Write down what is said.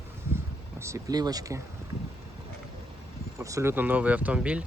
Всі плівочки. Абсолютно новий автомобіль.